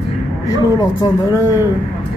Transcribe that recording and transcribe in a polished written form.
Ib lub los txog ntawd.